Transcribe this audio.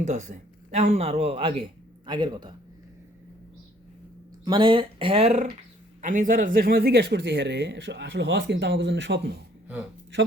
আছে এখন না, আরো আগে, আগের কথা। মানে হ্যার আমি যারা যে সময় জিজ্ঞেস করছি হ্যারে, আসলে হজ কিন্তু আমাদের জন্য স্বপ্ন।